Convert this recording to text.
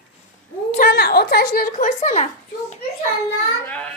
Sana o taşları koysana. Çok güzel lan.